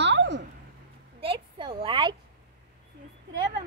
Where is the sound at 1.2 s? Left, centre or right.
Right.